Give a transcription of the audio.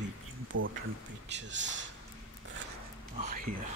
The important pictures are here.